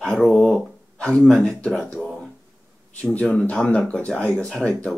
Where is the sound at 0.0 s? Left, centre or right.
Centre.